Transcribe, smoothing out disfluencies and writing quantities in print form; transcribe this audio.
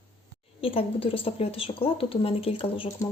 І так, буду розтоплювати шоколад. Тут у мене кілька ложок.